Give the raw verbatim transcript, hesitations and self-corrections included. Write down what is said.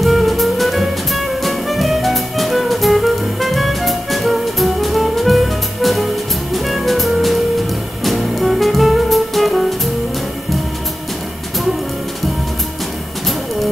(no speech)